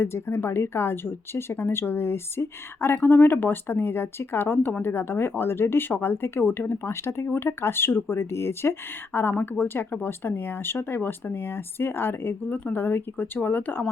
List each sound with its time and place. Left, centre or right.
0.0 s speech: left
9.3 s speech: left